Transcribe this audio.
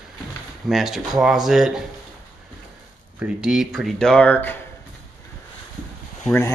Master closet. Pretty deep, pretty dark. We're gonna